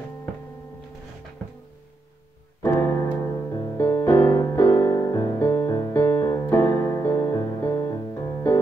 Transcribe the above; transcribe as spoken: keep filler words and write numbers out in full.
(no speech)